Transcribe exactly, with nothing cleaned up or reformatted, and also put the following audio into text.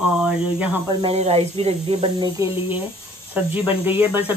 और यहाँ पर मैंने राइस भी रख दिए बनने के लिए, सब्जी बन गई है बस।